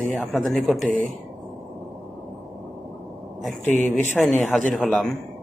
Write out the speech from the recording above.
আপনাদের নিকটে একটি বিষয় নিয়ে হাজির হলাম।